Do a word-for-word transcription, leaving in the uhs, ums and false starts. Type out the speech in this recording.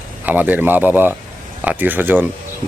আমাদের মা বাবা, আত্মীয় স্বজন।